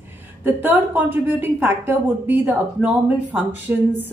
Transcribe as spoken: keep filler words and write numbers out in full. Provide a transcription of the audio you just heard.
The third contributing factor would be the abnormal functions.